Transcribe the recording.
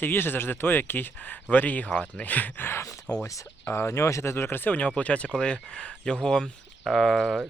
Найкрасивіший завжди той, який варігатний. Ось. А у нього ще дуже красиво, у нього виходить, коли його.